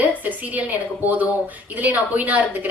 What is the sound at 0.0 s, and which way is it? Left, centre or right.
A woman's voice, right.